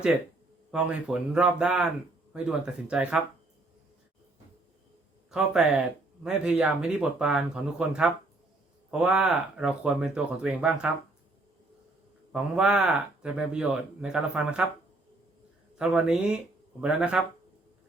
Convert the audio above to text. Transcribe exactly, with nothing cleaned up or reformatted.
เจ็ด มองเหตุผลรอบด้านไม่ด่วนตัดสินใจครับ ข้อ แปด ไม่พยายามไม่ที่บทบาทของทุกคนครับ เพราะว่าเราควรเป็นตัวของตัวเองบ้างครับ หวังว่าจะเป็นประโยชน์ในการรับฟังนะครับ สำหรับวันนี้ผมไปแล้วนะครับ